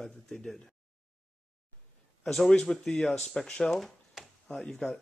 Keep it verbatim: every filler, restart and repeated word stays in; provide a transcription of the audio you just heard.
That they did. As always with the uh, Speck Shell, uh, you've got